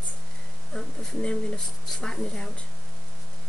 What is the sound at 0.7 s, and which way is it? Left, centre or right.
Speech, centre.